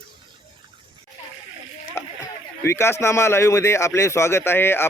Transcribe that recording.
विकासनामा लाईव्हमध्ये आपले स्वागत आहे.